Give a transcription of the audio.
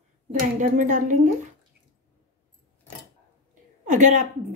Grinder में डाल लेंगे। अगर आप